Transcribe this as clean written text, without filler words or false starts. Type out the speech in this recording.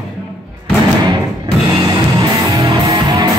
(no speech)